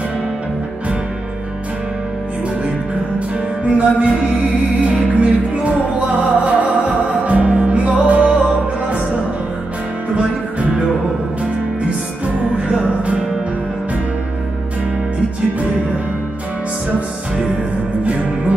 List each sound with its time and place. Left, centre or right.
3.6 s music: right